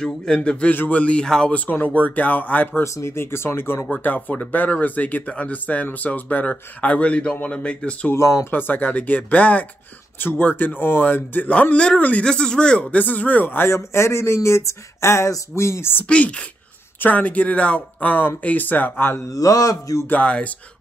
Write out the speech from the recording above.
Individually, how it's going to work out. I personally think it's only going to work out for the better as they get to understand themselves better. I really don't want to make this too long. Plus, I got to get back to working on, I'm literally, this is real. This is real. I am editing it as we speak, trying to get it out ASAP. I love you guys.